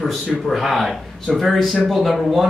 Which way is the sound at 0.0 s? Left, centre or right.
Centre.